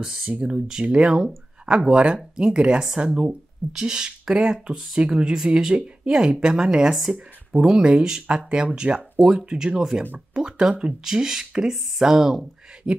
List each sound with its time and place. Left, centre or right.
0.0 s speech: centre
0.3 s speech: right; by 13.0 s centre